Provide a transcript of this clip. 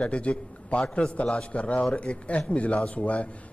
Strategic partners तलाश कर रहा है और एक अहम इजलास हुआ है।